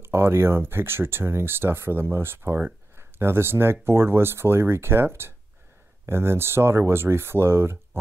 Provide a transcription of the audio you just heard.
Audio and picture tuning stuff for the most part. Now this neck board was fully recapped, and then solder was reflowed.